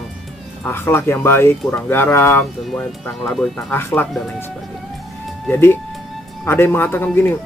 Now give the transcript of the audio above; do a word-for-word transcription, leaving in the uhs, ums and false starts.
akhlak yang baik, kurang garam, kemudian tentang lagu tentang akhlak dan lain sebagainya. Jadi ada yang mengatakan begini,